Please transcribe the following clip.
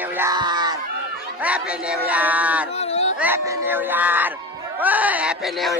New Year, Happy New Year, Happy New Year, Happy New.